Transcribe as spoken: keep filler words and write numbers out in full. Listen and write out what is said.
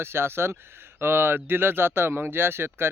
शासन दिलं जातं. मग ज्या शेतकऱ्या.